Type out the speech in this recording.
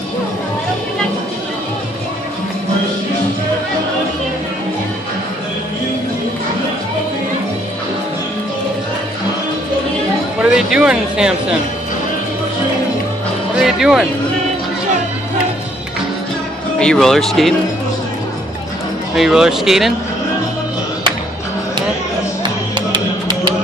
What are they doing, Samson? What are they doing? Are you roller skating? Are you roller skating?